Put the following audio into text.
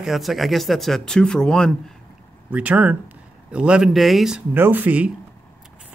That's like, I guess that's a 2-for-1 return. 11 days, no fee.